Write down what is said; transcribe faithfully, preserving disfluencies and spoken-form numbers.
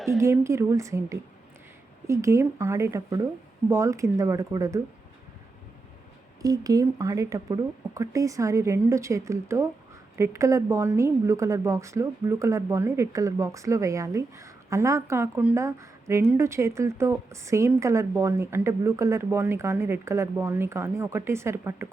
ఈ గేమ్కి రూల్స్ ఏంటి? ఈ గేమ్ ఆడేటప్పుడు బాల్ కింద పడకూడదు. ఈ గేమ్ ఆడేటప్పుడు ఒకటేసారి రెండు చేతులతో రెడ్ కలర్ బాల్ని బ్లూ కలర్ బాక్స్లో, బ్లూ కలర్ బాల్ని రెడ్ కలర్ బాక్స్లో వేయాలి. అలా కాకుండా రెండు చేతులతో సేమ్ కలర్ బాల్ని, అంటే బ్లూ కలర్ బాల్ని కానీ రెడ్ కలర్ బాల్ని కానీ ఒకటేసారి పట్టుకో.